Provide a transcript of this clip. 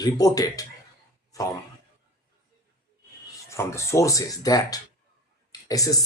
Reported from the sources that SS.